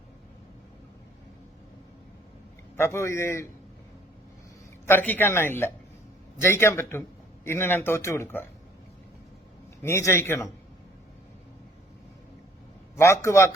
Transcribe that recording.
പപ്പു, ഇത് തർക്കിക്കാൻ ഞാൻ ഇല്ല. ജയിക്കാൻ പറ്റും. ഇന്ന് ഞാൻ തോറ്റു കൊടുക്കുക. നീ ജയിക്കണം. വാക്ക് വാക്ക്.